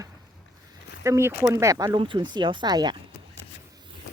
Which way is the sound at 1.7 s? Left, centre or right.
Right.